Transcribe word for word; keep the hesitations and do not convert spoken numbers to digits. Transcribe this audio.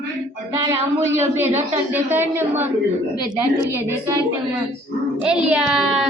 તારા અમૂલ્ય બે રતન દેખાડ ને માં, બે દાંતુલિયા દેખાડ ને માં. એલિયા.